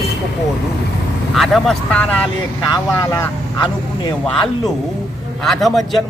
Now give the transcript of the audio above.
చేసుకుపోదు. అధమ స్థానాలే కావాలా అనుకునే వాళ్ళు అధమ జన్మ.